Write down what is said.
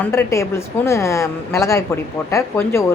1.5 table spoon மிளகாய் பொடி போட்டேன். கொஞ்சம்.